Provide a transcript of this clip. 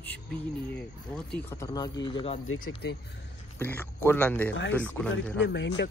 कुछ भी नहीं है, बहुत ही खतरनाक ये जगह आप देख सकते हैं। बिल्कुल अंधेरा, बिल्कुल अंधेरा। इतने मेंढक।